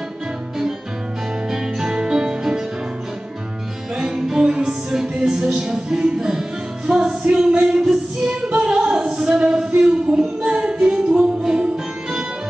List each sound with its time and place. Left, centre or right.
1.5 s music: centre
3.9 s music: centre
8.5 s singing: centre
9.8 s music: centre